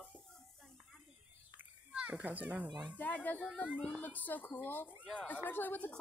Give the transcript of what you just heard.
Here comes another one. Dad, doesn't the moon look so cool? Yeah. Especially with the